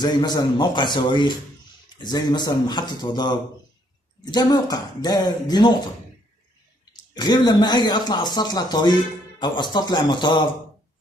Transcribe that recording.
زي مثلا موقع صواريخ، زي مثلا محطة رادار. ده موقع، دي نقطة. غير لما اجي اطلع استطلع طريق أو استطلع مطار.